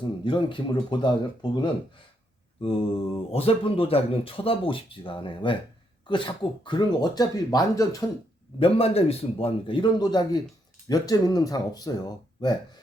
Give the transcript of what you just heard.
이런 기물을 보다 보면은 그 어설픈 도자기는 쳐다보고 싶지가 않아요. 왜? 그거 자꾸 그런 거 어차피 1만 점, 몇만 점 있으면 뭐합니까? 이런 도자기 몇 점 있는 사람 없어요. 왜?